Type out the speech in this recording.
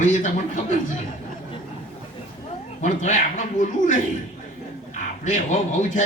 એ તમને ખબર છે, પણ તોય આપણે બોલવું નહીં. આપણે હવે બહુ છે.